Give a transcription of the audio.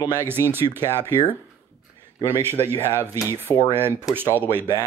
Little magazine tube cap here. You want to make sure that you have the forend pushed all the way back.